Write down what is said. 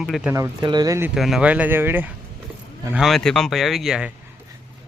Complete અને આપણે થેલો લઈ લીધો અને વાયલા જાય વડે અને સામેથી પંપાઈ આવી ગયા છે.